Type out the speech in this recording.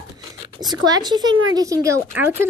It's a scratchy thing where you can go out of